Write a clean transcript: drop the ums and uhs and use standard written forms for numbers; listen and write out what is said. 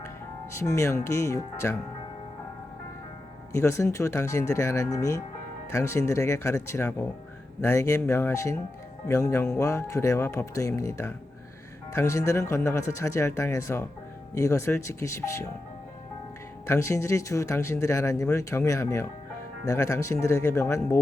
신명기 6장. 이것은 주 당신들의 하나님이 당신들에게 가르치라고 나에게 명하신 명령과 규례와 법도입니다. 당신들은 건너가서 차지할 땅에서 이것을 지키십시오. 당신들이 주 당신들의 하나님을 경외하며 내가 당신들에게 명한